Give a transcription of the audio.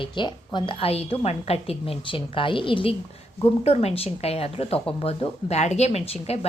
ಒಂದು 5 ಮಣ್ಣು ಕಟ್ಟಿದ ಮೆಣಸಿನ್ಕಾಯಿ, ಇಲ್ಲಿ ಗುಂಟೂರು ಮೆಣಸಿನ್ಕಾಯಿ ಆದರೂ ತೊಗೊಬೋದು, ಬ್ಯಾಡಗಿ ಮೆಣಸಿನ್ಕಾಯಿ.